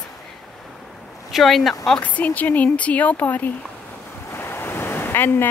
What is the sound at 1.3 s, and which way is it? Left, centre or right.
Speech, centre.